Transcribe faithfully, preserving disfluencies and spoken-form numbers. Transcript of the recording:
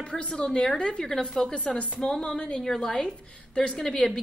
Personal narrative, you're gonna focus on a small moment in your life. There's gonna be a